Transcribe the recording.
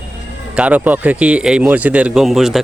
কারো পক্ষে কি এই মসজিদের গম্বুজ?